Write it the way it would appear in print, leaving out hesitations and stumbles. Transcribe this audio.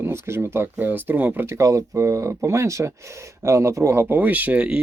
Ну, скажімо так, струми протікали б поменше, напруга повище. І